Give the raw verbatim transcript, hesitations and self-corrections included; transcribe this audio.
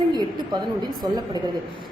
எட்டு பதினொன்றில் சொல்லப்படுகிறது.